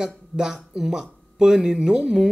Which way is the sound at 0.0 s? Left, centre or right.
Centre.